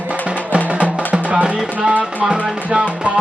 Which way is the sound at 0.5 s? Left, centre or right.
Right.